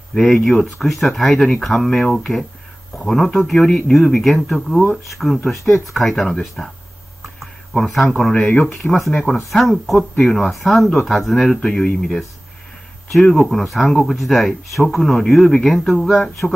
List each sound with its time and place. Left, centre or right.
0.1 s speech: centre
7.7 s speech: centre
8.4 s speech: left
9.3 s speech: centre
13.5 s speech: centre